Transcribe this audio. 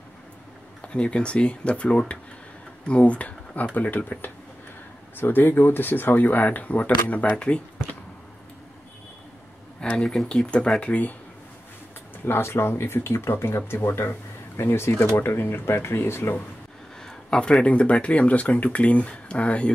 And you can see the float moved up a little bit. So there you go. This is how you add water in a battery, and you can keep the battery last long if you keep topping up the water when you see the water in your battery is low. After adding the battery, I'm just going to clean.